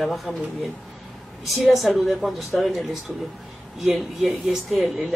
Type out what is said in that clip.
Trabaja muy bien. Y sí la saludé cuando estaba en el estudio. Y el